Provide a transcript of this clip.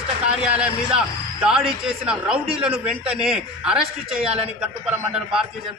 కార్యాలయం మీద దాడి చేసిన రౌడీలను వెంటనే అరెస్టు చేయాలని గట్టుప్పల మండల భారతీయ జనతా.